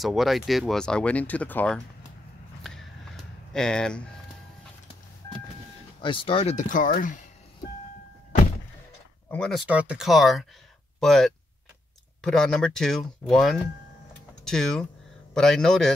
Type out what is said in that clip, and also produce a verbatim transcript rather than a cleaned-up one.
So what I did was I went into the car and I started the car. I'm gonna start the car, but put on number two, one, two, but I noticed